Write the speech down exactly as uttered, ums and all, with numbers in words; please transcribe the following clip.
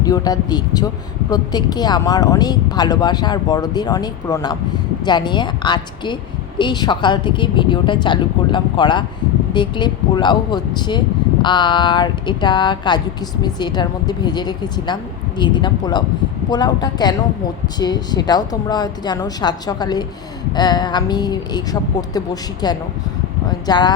ভিডিওটা দেখছো, প্রত্যেককে আমার অনেক ভালোবাসা আর বড়দের অনেক প্রণাম জানিয়ে আজকে এই সকাল থেকে ভিডিওটা চালু করলাম করা। দেখলে পোলাও হচ্ছে, আর এটা কাজু কিশমিশ এটার মধ্যে ভেজে রেখেছিলাম, দিয়ে দিলাম পোলাও। পোলাওটা কেন হচ্ছে সেটাও তোমরা হয়তো জানো। সাত সকালে আমি এইসব করতে বসি কেন, যারা।